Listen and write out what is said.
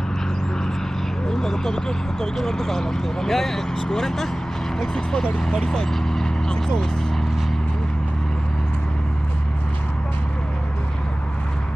ఏం లేదు, ఒక్క వికెట్ పడితే చాలు అంతే. స్కోర్ ఎంత? Like 6 for 30, 35, 6 overs.